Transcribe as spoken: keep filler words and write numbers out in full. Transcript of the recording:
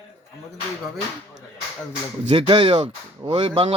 আমরা কিন্তু এইভাবেই কাজগুলো করি। যেটাই হোক, ওই বাংলা।